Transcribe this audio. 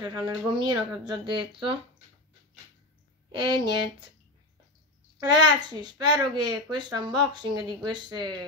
Hanno il gommino che ho già detto. E niente. Ragazzi, spero che questo unboxing di queste